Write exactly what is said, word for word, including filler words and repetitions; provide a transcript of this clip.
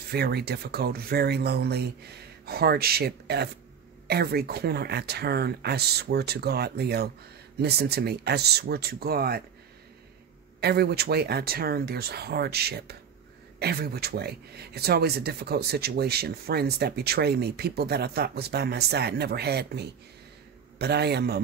Very difficult, very lonely, hardship of every corner I turn. I swear to God, Leo, listen to me. I swear to God, every which way I turn, there's hardship. Every which way. It's always a difficult situation. Friends that betray me, people that I thought was by my side never had me. But I am a